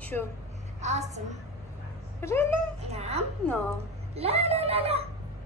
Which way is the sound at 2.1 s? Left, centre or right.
Centre.